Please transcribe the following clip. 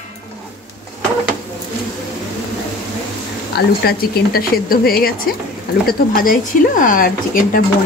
আলুটা চিকেনটা সেদ্ধ হয়ে গেছে। আলুটা তো ভাজাই ছিল, আর চিকেনটা।